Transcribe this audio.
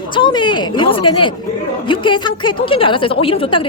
처음에 읽었을 때는 유쾌, 상쾌, 통쾌인 줄 알았어요. 그래서 이름 좋다.